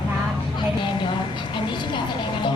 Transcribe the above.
คะในแดนเดี๋ยวอันนี้ชุดการแสดงอะไร